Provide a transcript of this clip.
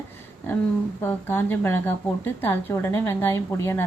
இப்போ காஞ்ச மிளகாய் போட்டு தாளித்த உடனே வெங்காயம் பொடியாக.